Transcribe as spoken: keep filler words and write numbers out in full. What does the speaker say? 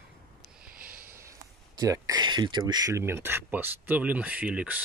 Так, фильтрующий элемент поставлен. Феликс.